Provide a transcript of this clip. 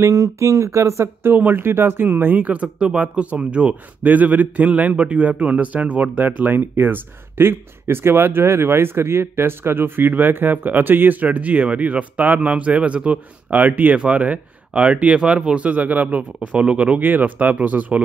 Linking कर सकते हो, मल्टीटास्किंग नहीं कर सकते हो। बात को समझो, there is a very thin line but you have to understand what that line is. ठीक, इसके बाद जो है रिवाइज करिए टेस्ट का जो फीडबैक है आपका। अच्छा, ये स्ट्रेटजी है हमारी, रफ्तार नाम से है, वैसे तो RTFR है। RTFR process अगर आप लोग फॉलो करोगे, रफ्तार प्रोसेस फॉलो।